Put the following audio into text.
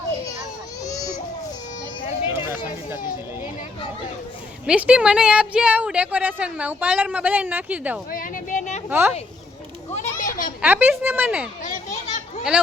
Misty, મને આપજે આવું ડેકોરેશનમાં, હું પાર્લરમાં બધાને નાખી દઉં. હો, આપીશ ને મને? એટલે.